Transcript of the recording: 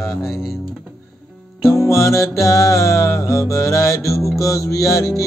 Don't wanna die, but I do, 'cause reality.